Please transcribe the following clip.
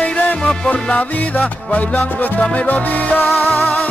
Iremos por la vida bailando esta melodía.